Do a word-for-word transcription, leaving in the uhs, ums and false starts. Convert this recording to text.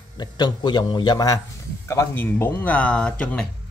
Đặc trưng của dòng Yamaha. Các bác nhìn bốn uh, chân này.